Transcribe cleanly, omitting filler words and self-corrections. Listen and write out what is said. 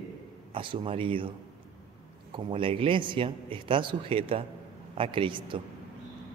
A su marido, como la iglesia está sujeta a Cristo.